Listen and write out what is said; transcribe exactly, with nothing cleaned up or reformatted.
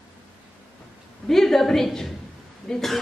Build a bridge between.